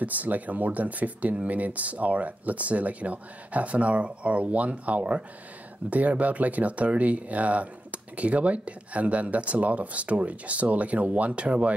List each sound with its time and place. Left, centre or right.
0.0 s speech: right